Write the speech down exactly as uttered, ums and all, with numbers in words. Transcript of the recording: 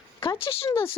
Kaç yaşındasın?